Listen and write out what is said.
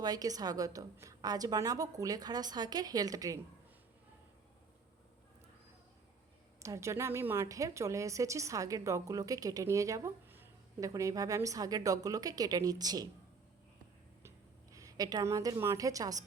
সবাইকে স্বাগত। আজ বানাবো কুলেখাড়া শাকের হেলথ ড্রিঙ্ক। তার জন্য আমি মাঠে চলে এসেছি, শাকের ডগগুলোকে কেটে নিয়ে যাব। দেখুন, এইভাবে আমি শাকের ডগগুলোকে কেটে নিচ্ছি। এটা আমাদের মাঠে চাষ।